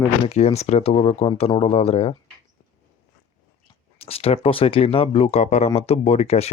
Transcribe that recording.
ದಿನಕ್ಕೆ ಏನು ಸ್ಪ್ರೇ ತೊಗೋಬೇಕು ಅಂತ ನೋಡೋದಾದರೆ ಸ್ಟ್ರೆಪ್ಟೋಸೈಕ್ಲಿನ, ಬ್ಲೂ ಕಾಪರ ಮತ್ತು ಬೋರಿಕ್ ಆ್ಯಸಿಡ್.